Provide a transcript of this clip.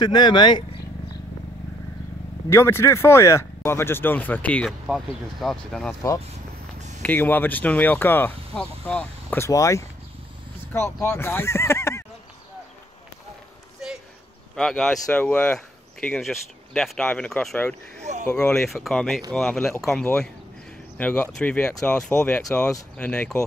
In there, mate. Do you want me to do it for you? What have I just done for Keegan? Park Keegan's car because you don't know how to park. Keegan, what have I just done with your car? Park my car. Because why? Because I can't park, guys. Right, guys, so Keegan's just death diving across road, but we're all here for car meet. We'll have a little convoy. Now we've got 3 VXRs, 4 VXRs, and a Corsa.